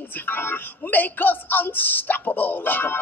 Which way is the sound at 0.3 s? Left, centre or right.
Left.